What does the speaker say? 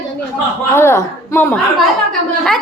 হলো মামা।